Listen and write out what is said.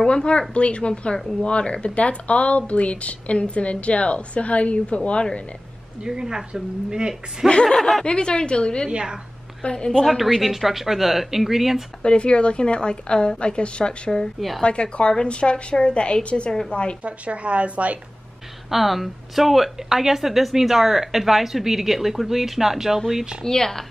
One part bleach, one part water, but that's all bleach and it's in a gel. So how do you put water in it? You're going to have to mix. Maybe it's already diluted. Yeah. But in some respects we'll have to read the instruction or the ingredients. But if you're looking at a structure, like a carbon structure, the H's are like structure has like. So I guess that this means our advice would be to get liquid bleach, not gel bleach. Yeah.